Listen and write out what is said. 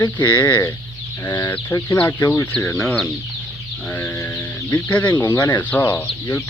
이렇게 특히나 겨울철에는 밀폐된 공간에서.